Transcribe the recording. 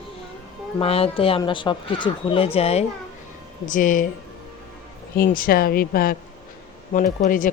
মায়াতে আমরা সব কিছু ভুলে যাই, যে হিংসা বিভাগ মনে করি যে।